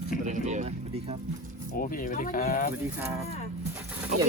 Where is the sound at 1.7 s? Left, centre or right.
Left.